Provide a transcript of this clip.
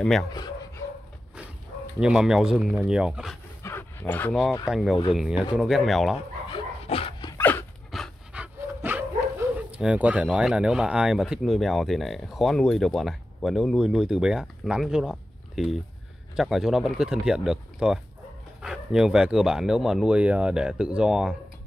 Mèo. Nhưng mà mèo rừng là nhiều. Chúng nó canh mèo rừng thì chúng nó ghét mèo lắm. Nên có thể nói là nếu mà ai mà thích nuôi mèo thì lại khó nuôi được bọn này. Và nếu nuôi từ bé nắn chúng nó thì chắc là chúng nó vẫn cứ thân thiện được thôi. Nhưng về cơ bản nếu mà nuôi để tự do.